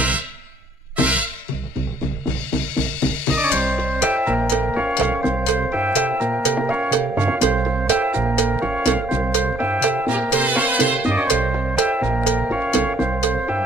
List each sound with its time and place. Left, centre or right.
0.9 s music: right
2.7 s music: left
3.3 s music: right